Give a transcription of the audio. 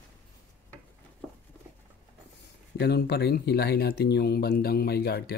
Ganun pa rin, hilahin natin yung bandang may garter.